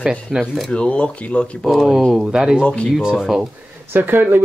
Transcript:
Fifth, no fifth. Lucky, lucky boy. Oh, that is beautiful. Boy. So currently.